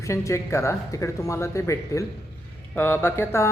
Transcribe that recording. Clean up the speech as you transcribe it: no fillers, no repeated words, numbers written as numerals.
Check करा, तिकडे तुम्हाला ते भेटतील. बाकी आता.